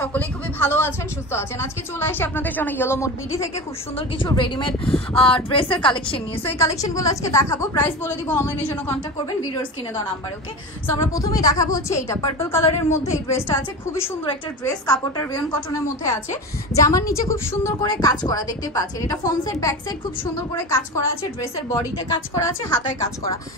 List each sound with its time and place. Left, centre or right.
0.0 s a man's voice: centre
16.7 s a woman's voice: centre